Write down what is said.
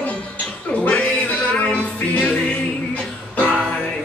The way that I'm feeling, I.